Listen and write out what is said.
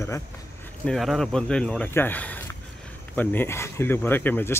ನೀವು ಯಾರು ಬಂದರೆ ಇಲ್ಲಿ ನೋಡೋಕ್ಕೆ ಬನ್ನಿ. ಇಲ್ಲಿ ಬರೋಕ್ಕೆ ಮೆಜೆಸ್ಟಿಕ್.